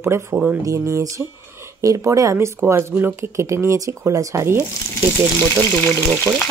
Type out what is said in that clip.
উপরে ফোড়ন দিয়ে নিয়েছি। এরপরে আমি স্কোয়াশগুলোকে কেটে নিয়েছি খোলা ছাড়িয়ে পেঁপের মতন ডুমো ডুমো করে।